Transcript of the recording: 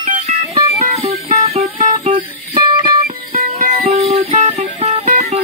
(no speech)